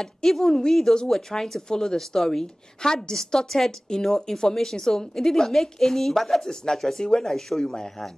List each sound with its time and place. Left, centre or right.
0.0 s a woman's voice: centre
6.5 s a woman's voice: centre